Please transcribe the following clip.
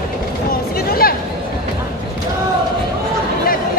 Oh, sige, dula. Dula, dula.